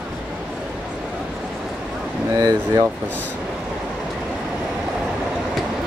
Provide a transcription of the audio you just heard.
And there's the office.